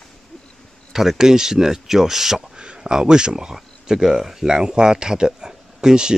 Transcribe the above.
它的根系呢较少啊，为什么哈？这个兰花它的根系。